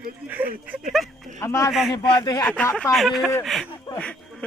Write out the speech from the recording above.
Ama jong hi bol de hi akap pa hi.